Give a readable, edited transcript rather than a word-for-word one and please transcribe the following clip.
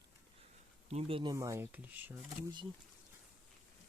Ніби немає кліща, друзі.